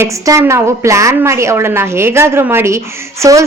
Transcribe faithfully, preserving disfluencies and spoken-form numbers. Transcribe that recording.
Next time ನಾವು plan ಮಾಡಿ ಅವಳನ್ನ ಹೇಗಾದ್ರೂ ಮಾಡಿ ಸೋಲ್.